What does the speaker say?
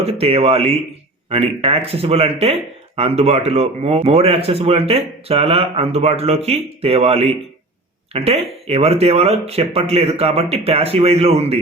తేవాలి అని. యాక్సెసిబుల్ అంటే అందుబాటులో, మోర్ యాక్సెసిబుల్ అంటే చాలా అందుబాటులోకి తేవాలి. అంటే ఎవరు తేవాలో చెప్పట్లేదు కాబట్టి ప్యాసివ్ వాయిస్లో ఉంది.